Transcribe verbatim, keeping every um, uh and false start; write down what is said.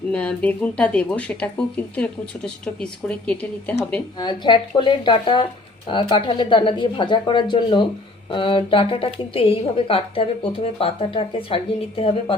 বেগুনটা দেবো সেটাকেও কিন্তু এরকম ছোটো ছোটো পিস করে কেটে নিতে হবে। ঘ্যাটকলের ডাঁটা কাঁঠালের দানা দিয়ে ভাজা করার জন্য ডাঁটাটা কিন্তু এইভাবে কাটতে হবে। প্রথমে পাতাটাকে ছাড়িয়ে নিতে হবে।